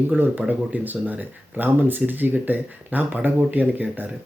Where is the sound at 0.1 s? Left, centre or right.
Right.